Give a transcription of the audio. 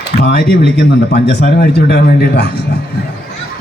ഭാര്യ വിളിക്കുന്നുണ്ട്, പഞ്ചസാര മേടിച്ചോണ്ട് വരാൻ വേണ്ടിയിട്ടാ.